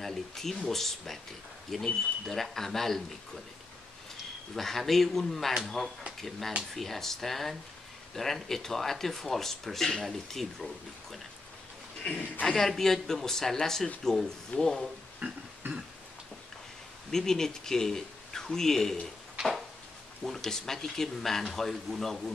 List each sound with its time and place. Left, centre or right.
0.0 s speech: centre
4.6 s speech: centre
12.0 s a man's voice: left
12.4 s speech: centre
15.2 s a sound: right
17.1 s speech: centre
20.2 s speech: centre